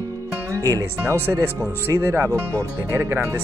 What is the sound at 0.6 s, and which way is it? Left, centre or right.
Speech, right.